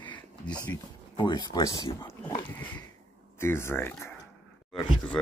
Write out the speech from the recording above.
Действительно. Ой, спасибо. Ты зайка. Ларочка.